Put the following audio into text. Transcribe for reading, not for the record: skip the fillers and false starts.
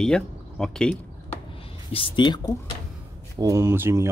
Ok? Esterco, ou humus de minhoca.